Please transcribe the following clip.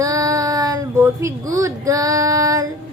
Girl Barfi, good girl.